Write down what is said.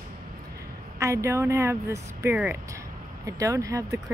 I don't have the spirit. I don't have the